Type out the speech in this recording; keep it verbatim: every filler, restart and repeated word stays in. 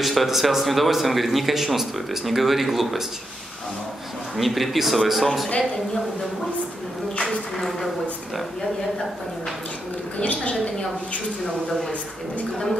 Что это связано с неудовольствием, он говорит, не кощунствуй, то есть не говори глупости, не приписывай солнцу. Это не удовольствие, но чувственное удовольствие. Да. Я, я так поняла. Он говорит, конечно же, это не чувственное удовольствие. То есть, когда мы